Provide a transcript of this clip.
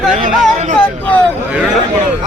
నాయకత్వం.